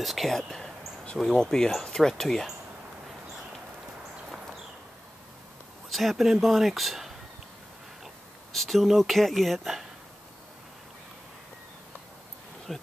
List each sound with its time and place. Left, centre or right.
0.0 s speech: centre
5.9 s speech: centre
8.5 s speech: centre
12.7 s speech: centre